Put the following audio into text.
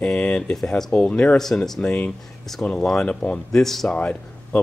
And if it has ulnaris in its name, it's going to line up on this side of